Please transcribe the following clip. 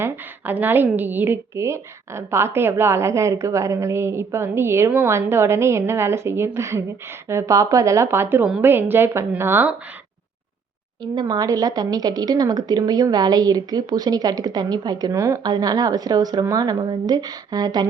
அதனால இங்கே இருக்குது. பார்க்க எவ்வளோ அழகாக இருக்குது பாருங்களேன். இப்போ வந்து எருமை வந்த உடனே என்ன வேலை செய்யும்னு பாருங்க. பாப்பா அதெல்லாம் பார்த்து ரொம்ப என்ஜாய் பண்ணா. இந்த மாடெல்லாம் தண்ணி கட்டிட்டு நமக்கு திரும்பியும் வேலை இருக்குது. பூசணிக்காட்டுக்கு தண்ணி பாய்க்கணும். அதனால அவசர அவசரமாக நம்ம வந்து தண்ணி.